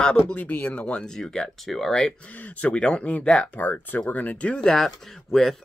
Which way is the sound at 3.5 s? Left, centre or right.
Left.